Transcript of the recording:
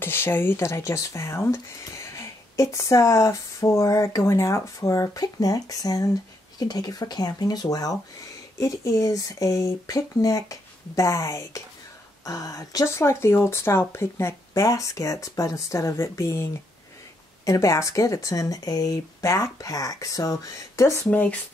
To show you that I just found. It's for going out for picnics, and you can take it for camping as well. It is a picnic bag, just like the old style picnic baskets, but instead of it being in a basket, it's in a backpack. So this makes